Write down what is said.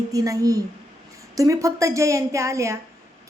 नाही. तुम्ही फक्त जयंत्या आल्या.